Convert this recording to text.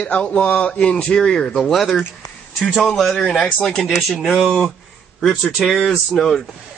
Outlaw interior, the leather, two-tone leather in excellent condition, no rips or tears, no